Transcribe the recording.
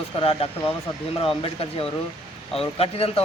Doctor Baba Saheb Bhimrao ಅಂಬೇಡ್ಕರ್ಜಿ ಅವರು ಕಟ್ಟಿದಂಥ.